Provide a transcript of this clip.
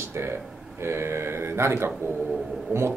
して、何かこう思っ